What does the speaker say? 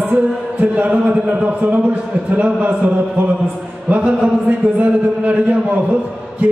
Tillarda va dillarda afsona bo'lishini tilab va so'rab qolamiz. Va xalqimizning go'zal dumlariga muvofiq.